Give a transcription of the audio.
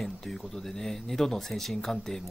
ということでね、2度の先進鑑定も。